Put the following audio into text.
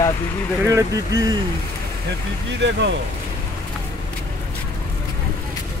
P P ଦେଖ। କେଡ଼େ P P. ହେ P P ଦେଖ।